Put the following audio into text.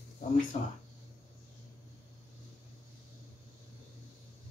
Vamos lá.